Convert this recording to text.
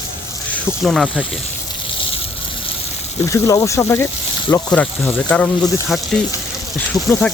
শুকনো না থাকে। এই বিষয়গুলো অবশ্যই আপনাকে লক্ষ্য রাখতে হবে, কারণ যদি ছাদটি শুকনো থাকে।